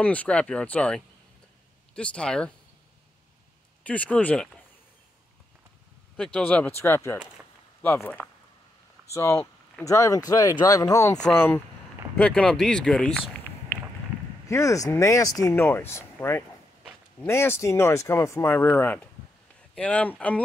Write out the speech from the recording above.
From the scrapyard, sorry. This tire, two screws in it. Picked those up at scrapyard. Lovely. So, I'm driving today, driving home from picking up these goodies. Hear this nasty noise, right? Nasty noise coming from my rear end. And I'm